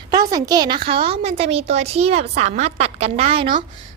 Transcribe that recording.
เราสังเกตนะคะว่ามันจะมีตัวที่แบบสามารถตัดกันได้เนาะ